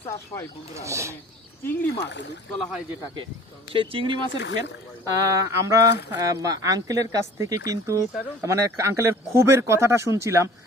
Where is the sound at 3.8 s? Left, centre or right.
Right.